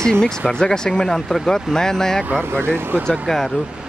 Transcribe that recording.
Mix घर जग्गा segment अन्तर्गत नयाँ नयाँ घर घडेरीको जग्गाहरू।